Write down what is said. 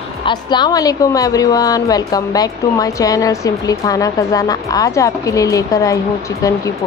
अस्सलाम वालेकुम everyone, welcome back to my channel simply Khana Khazana. आज आपके लिए लेकर आई हूँ चिकन की।